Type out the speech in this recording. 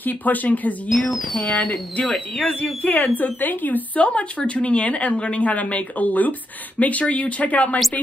Keep pushing because you can do it. Yes, you can. So thank you so much for tuning in and learning how to make loops. Make sure you check out my